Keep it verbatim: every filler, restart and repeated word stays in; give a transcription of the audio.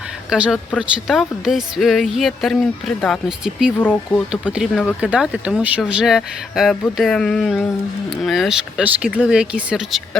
Каже, от прочитав, десь е, є термін придатності, півроку, то потрібно викидати, тому що вже е, буде м, е, шк- шкідливі якісь реч-